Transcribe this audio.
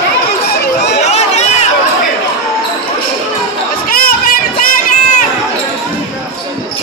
Let's go, baby Tiger!